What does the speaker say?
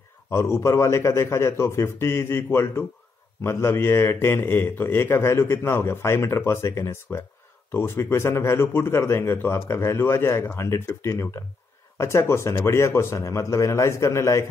और ऊपर वाले का देखा जाए तो 50 is equal to मतलब ये 10a, तो a का वैल्यू कितना हो गया 5 मीटर पर सेकेंड स्क्वायर। तो उस इक्वेशन में वैल्यू पुट कर देंगे तो आपका वैल्यू आ जाएगा 150 न्यूटन। अच्छा क्वेश्चन है, बढ़िया क्वेश्चन है, मतलब एनालाइज करने लायक।